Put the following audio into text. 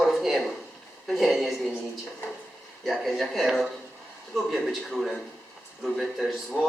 Nie ma. Mnie nie zmienicie. Jakem jak Herod. Lubię być królem. Lubię też zło.